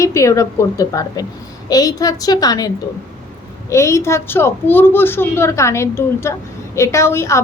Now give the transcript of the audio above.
Pair up করতে পারবেন। এই থাকছে কানের দুল, এই থাকছে অপূর্ব সুন্দর কানের দুলটা। এটা ওই।